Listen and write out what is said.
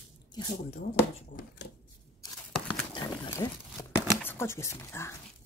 깨소금도 넣어주고 일단 이거를 섞어주겠습니다.